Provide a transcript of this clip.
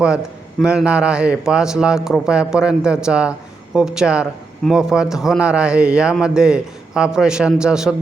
मोफत मिळणार आहे. 5 लाख रुपयापर्यंतचा उपचार मोफत होणार आहे. यामध्ये ऑपरेशनचा सुद्धा.